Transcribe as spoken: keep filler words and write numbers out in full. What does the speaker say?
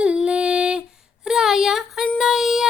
ರಾಯ ಅಣ್ಣಯ್ಯ.